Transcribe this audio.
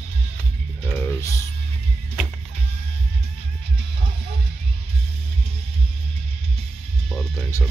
It has a lot of things.